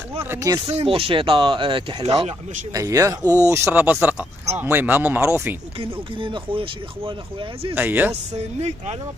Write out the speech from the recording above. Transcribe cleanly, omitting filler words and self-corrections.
كاين في pochette كحلة. اييه، والشرابه الزرقاء. المهم هما معروفين. وكاينين أخويا شي اخوان أخويا عزيز. اييه. وصيني أنا ما.